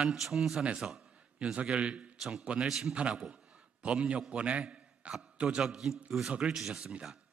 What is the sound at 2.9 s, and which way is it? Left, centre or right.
A man's voice, centre.